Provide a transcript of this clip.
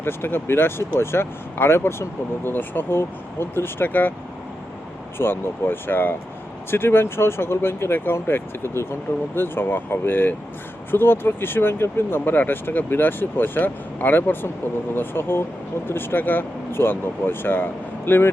28 টাকা 82 পয়সা, 2.5% প্রণোদনা সহ 29 টাকা 54 পয়সা। সিটি ব্যাংক সহ সকল ব্যাংকের অ্যাকাউন্টে 1 থেকে 2 ঘন্টার মধ্যে জমা হবে। শুধুমাত্র কৃষি ব্যাংকের পিন নাম্বারে 28 টাকা 82 পয়সা, 2.5% প্রণোদনা সহ 29 টাকা 54 পয়সা। লিমিট।